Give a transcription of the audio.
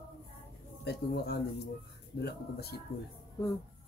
Pait ko nga kanin mo, dula ko basketball.